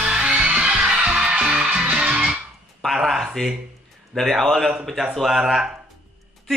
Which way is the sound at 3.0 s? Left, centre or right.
Centre.